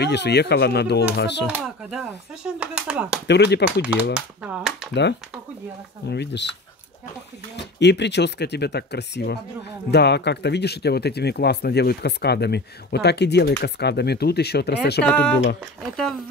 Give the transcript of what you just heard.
Видишь, уехала надолго. Собака, да, совершенно другая собака. Ты вроде похудела. Да. Да? Похудела собака. Ну, видишь. Я похудела. И прическа тебе так красиво. По-другому. Да, как-то, видишь, у тебя вот этими классно делают каскадами. Вот так и делай каскадами. Тут еще отрастет, чтобы тут было. Это.